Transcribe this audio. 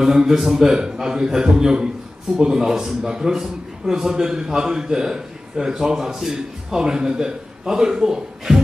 권영길 선배, 나중에 대통령 후보도 나왔습니다. 그런 선배들이 다들 이제 저하고 같이 특파원을 했는데 다들 뭐.